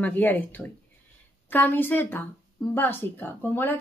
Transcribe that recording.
Maquillar estoy. Camiseta básica, como la